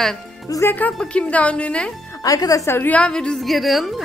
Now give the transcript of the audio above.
Rüzgar kalk bakayım bir daha önüne. Arkadaşlar Rüya ve Rüzgar'ın.